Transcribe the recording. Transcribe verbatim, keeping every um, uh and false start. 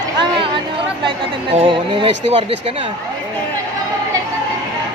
Ah, ano, flight attendant. Oh, may stewardess ka na.